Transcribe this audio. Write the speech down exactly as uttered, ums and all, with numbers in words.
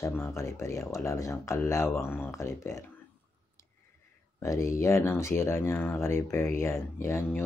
Mga ka-repair. Yan, wala na siyang kalawang, mga ka-repair. Bali, yan ang sira niya, mga ka-repair. Yan. Yan.